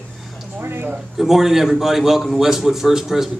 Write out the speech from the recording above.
Good morning. Good morning, everybody. Welcome to Westwood First Presbyterian.